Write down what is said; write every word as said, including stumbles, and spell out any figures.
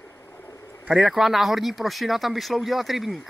Tady je taková náhorní plošina, tam by šlo udělat rybník.